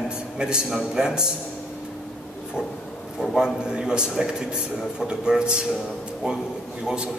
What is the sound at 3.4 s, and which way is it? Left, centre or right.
A man's voice, centre.